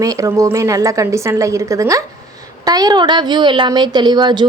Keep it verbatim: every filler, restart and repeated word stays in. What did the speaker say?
ரொம்பவுமே நல்ல கண்டிஷனில் இருக்குதுங்க. டயரோட வியூ எல்லாமே தெளிவாக ஜூம்.